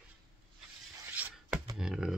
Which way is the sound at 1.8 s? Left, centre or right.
Centre.